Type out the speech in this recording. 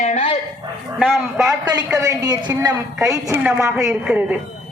ஆனால் நாம் வாக்களிக்க வேண்டிய சின்னம் கை சின்னமாக இருக்கிறது.